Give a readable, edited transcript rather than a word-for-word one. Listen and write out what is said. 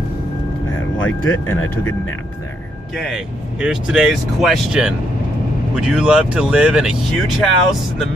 I liked it and I took a nap there. Okay, here's today's question. Would you love to live in a huge house in the